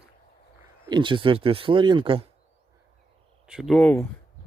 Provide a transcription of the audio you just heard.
Інші сорти з Флорінка. Чудово.